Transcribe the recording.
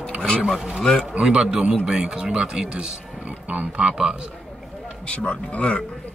That shit about to be lit. We about to do a mukbang because we about to eat this Popeyes. That shit about to be lit.